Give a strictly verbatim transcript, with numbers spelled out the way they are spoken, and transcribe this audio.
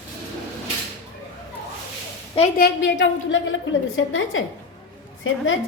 এই দেখবি, এটা তুলে গেলে খুলে দে। সেদ্ধ হয়েছে, সেদ্ধ হয়েছে।